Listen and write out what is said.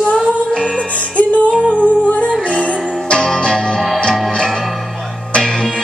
You know what I mean.